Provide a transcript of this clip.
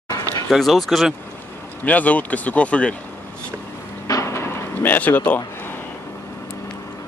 Как зовут, скажи? Меня зовут Костюков Игорь. У меня все готово.